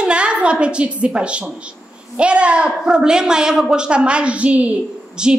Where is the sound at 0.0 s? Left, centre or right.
Centre.